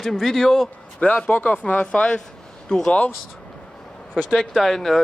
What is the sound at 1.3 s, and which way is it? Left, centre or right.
Speech, left.